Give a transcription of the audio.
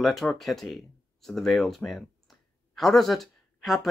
Torchetti, said the veiled man, how does it happen